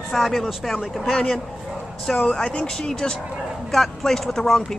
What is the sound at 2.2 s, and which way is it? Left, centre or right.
Speech, left.